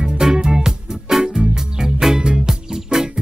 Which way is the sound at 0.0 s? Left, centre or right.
Centre.